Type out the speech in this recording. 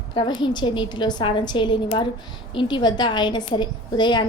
ప్రవహించే నీటిలో స్నానం చేయలేని వారు ఇంటి వద్ద అయినా సరే ఉదయాన్నే.